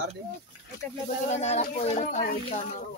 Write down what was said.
Este flotador no las puedo.